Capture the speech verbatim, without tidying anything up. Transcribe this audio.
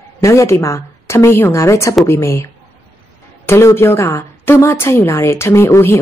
နောက်ရက်ဒီမှာထမင်းဟင်းငါပဲချက်ပို့ပေးမယ်။ဒီလိုပြောကသူမချက်ယူလာတဲ့ထမင်းအိုးဟင်း။